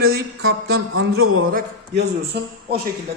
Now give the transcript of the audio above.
Değil, Kaptan Andrew olarak yazıyorsun. O şekilde.